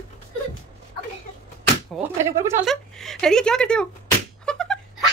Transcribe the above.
ओ, पहले ऊपर कुछ उछालता है। ये क्या करते हो?